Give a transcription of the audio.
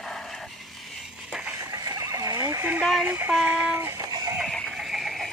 ไหนขึ้นได้หรือเปล่า?